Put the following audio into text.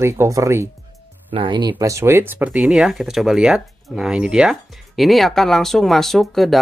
Recovery. Nah, ini flash wait seperti ini ya, kita coba lihat. Nah, ini dia. Ini akan langsung masuk ke